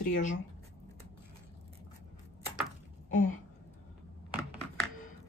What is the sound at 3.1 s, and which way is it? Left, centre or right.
Gasp, left.